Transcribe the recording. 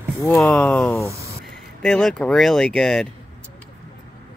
Whoa. They look really good.